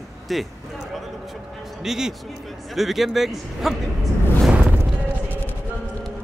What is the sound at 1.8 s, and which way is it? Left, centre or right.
Speech, centre.